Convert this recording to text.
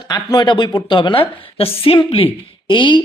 8-9টা বই পড়তে হবে না, জাস্ট সিম্পলি এই।